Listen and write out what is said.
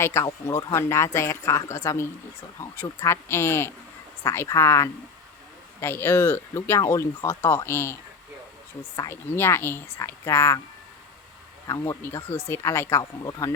เก่าของรถ Honda Jazz ค่ะ ก็จะมีในส่วนของชุดคลัตช์แอร์ สายพาน ไดเออร์ ลูกยางโอลิงข้อต่อแอร์ ชุดสายน้ำยาแอร์ สายกลาง ทั้งหมดนี้ก็คือเซตอะไหล่เก่าของรถ Honda